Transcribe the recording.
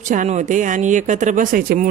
छान होते आणि एकत्र बसायचे.